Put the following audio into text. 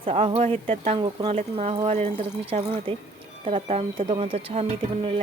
आहो आहेत, त्यात आंघोळ करून आलेत. मग आहो आल्यानंतरच मी चहा बनवते. तर आता आमच्या दोघांचा चहा मी इथे बनवलेला.